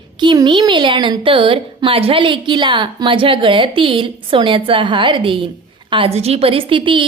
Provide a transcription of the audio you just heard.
की मी मेल्यानंतर माझ्या लेकीला माझ्या गळ्यातील सोन्याचा हार देईन. आजची परिस्थिती.